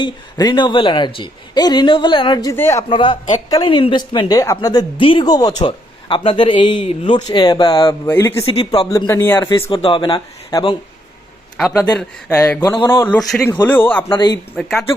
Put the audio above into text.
Renewable energy, এই renewable এনার্জিতে আপনারা এককালীন ইনভেস্টমেন্টে আপনাদের দীর্ঘ বছর আপনাদের এই লোড বা ইলেকট্রিসিটি প্রবলেমটা নিয়ে আর ফেস করতে হবে না এবং আপনাদের ঘন ঘন লোডশেডিং হলেও আপনার এই কার্য।